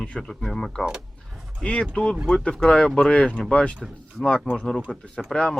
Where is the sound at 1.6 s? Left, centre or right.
Centre.